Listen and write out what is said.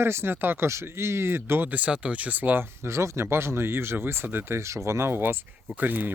Вересня також і до 10 числа жовтня бажано її вже висадити, щоб вона у вас укорінилася.